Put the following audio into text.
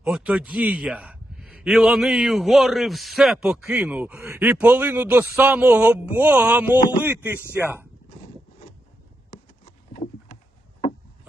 Отоді я і лани, і гори все покину, і полину до самого Бога молитися.